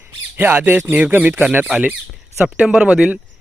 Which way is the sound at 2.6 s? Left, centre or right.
Centre.